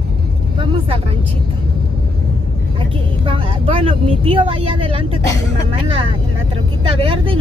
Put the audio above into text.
Vamos al ranchito. Aquí, bueno, mi tío va allá adelante con mi mamá en la troquita verde.